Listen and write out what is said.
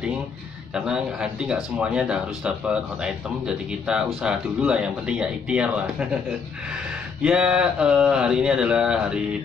Karena hunting nggak semuanya harus dapat hot item, jadi kita usaha dulu lah, yang penting ya ikhtiar lah. Ya, hari ini adalah hari